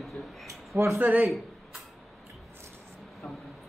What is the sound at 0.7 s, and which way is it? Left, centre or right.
Speech, right.